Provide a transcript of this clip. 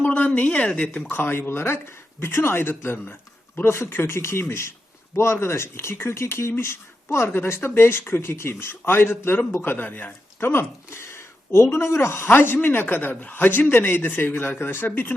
Buradan neyi elde ettim K'yı bularak? Bütün ayrıtlarını. Burası kök 2'ymiş. Bu arkadaş 2 kök 2'ymiş. Bu arkadaş da 5 kök 2'ymiş. Ayrıtlarım bu kadar yani. Tamam. Olduğuna göre hacmi ne kadardır? Hacim de neydi sevgili arkadaşlar? Bütün